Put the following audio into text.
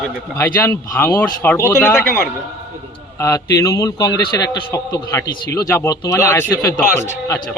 ভাইজান, ভাঙড় সর্বদা নেতাকে মারবে? তৃণমূল কংগ্রেসের একটা শক্ত ঘাঁটি ছিল, যা বর্তমানে আইএসএফ এর দখলে। আচ্ছা।